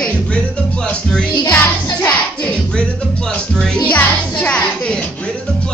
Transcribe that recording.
Get rid of the plus 3. You gotta subtract 3. Get rid of the plus 3. You gotta subtract 3. Get rid of the plus.